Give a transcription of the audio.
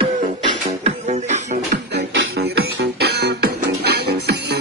Uli si Inday,